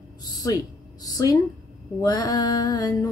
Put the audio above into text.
Si, sin, wanun.